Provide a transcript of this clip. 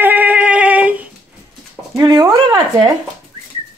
Jullie horen wat, hè?